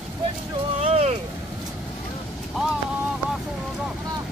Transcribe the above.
好好好，收收收。